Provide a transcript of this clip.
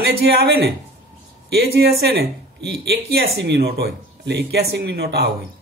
અને જે આવે ને એ જે હશે ને એ 81મી નોટ હોય, એટલે 81મી નોટ આ હોય.